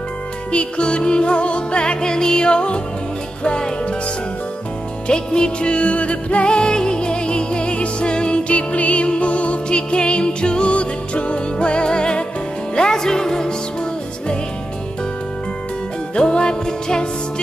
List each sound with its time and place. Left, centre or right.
0.5 s music: left
5.0 s music: left
9.7 s music: left
16.2 s music: left